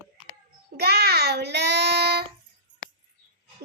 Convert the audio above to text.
गावलं.